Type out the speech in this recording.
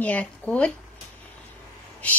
Yat Good.